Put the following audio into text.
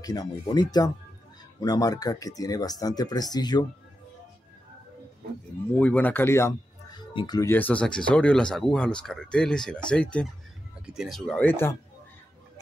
Máquina muy bonita, una marca que tiene bastante prestigio, de muy buena calidad. Incluye estos accesorios, las agujas, los carreteles, el aceite. Aquí tiene su gaveta.